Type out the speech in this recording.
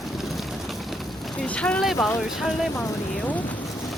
이 샬레 마을, 샬레 마을이에요.